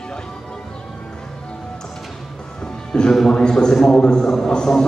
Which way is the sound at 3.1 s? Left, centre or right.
Centre.